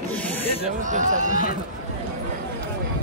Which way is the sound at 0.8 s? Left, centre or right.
Right.